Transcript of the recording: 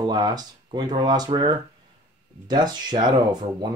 Going to our last rare, Death Shadow for 1.